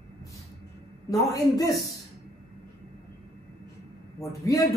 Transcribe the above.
Now in this, what we are